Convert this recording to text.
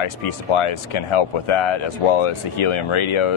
ISPsupplies can help with that, as well as the Helium radios.